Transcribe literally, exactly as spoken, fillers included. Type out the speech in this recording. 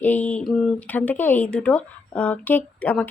এইখান থেকে এই দুটো কেক আমাকে।